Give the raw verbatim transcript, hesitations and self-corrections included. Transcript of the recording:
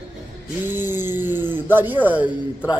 E daria e traria.